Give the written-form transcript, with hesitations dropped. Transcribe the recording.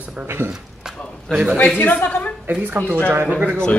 Suburban. But Wait, Tito's not coming? If he's comfortable driving. So.